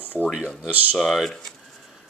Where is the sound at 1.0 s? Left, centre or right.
Centre.